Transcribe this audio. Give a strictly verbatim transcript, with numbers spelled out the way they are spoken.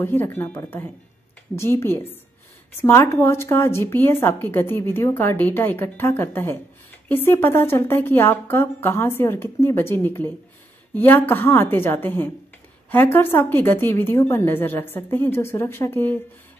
ही रखना पड़ता है। G P S. Smart watch का G P S आपकी गतिविधियों का डेटा इकट्ठा करता है। इससे पता चलता है कि आप कब, कहां से और कितने बजे निकले या कहां आते जाते हैं। हैकर्स आपकी गतिविधियों पर नजर रख सकते हैं, जो सुरक्षा के।